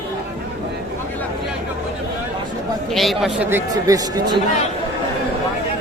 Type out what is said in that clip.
এই পাশে দেখছি বেশ কিছু।